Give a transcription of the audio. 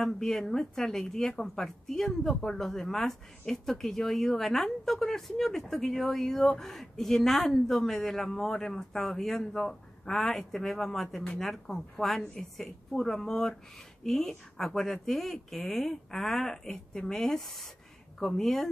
También nuestra alegría compartiendo con los demás esto que yo he ido ganando con el Señor, esto que yo he ido llenándome del amor. Hemos estado viendo, este mes vamos a terminar con Juan, ese puro amor. Y acuérdate que este mes comienza.